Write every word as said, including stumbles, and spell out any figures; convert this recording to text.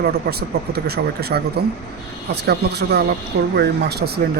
Auto পার্টসের পক্ষ থেকে সবাইকে স্বাগতম। আজকে আপনাদের সাথে আলাপ করব এই মাস্টার সিলিন্ডার।